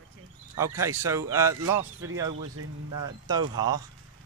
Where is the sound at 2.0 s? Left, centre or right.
Right.